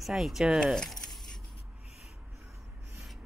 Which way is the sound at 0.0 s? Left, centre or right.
Centre.